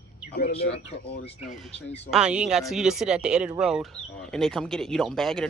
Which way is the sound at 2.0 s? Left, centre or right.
Centre.